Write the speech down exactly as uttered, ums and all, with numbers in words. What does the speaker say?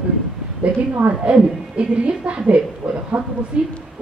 لكنه على الأقل قدر يفتح باب ولو حتى بسيط.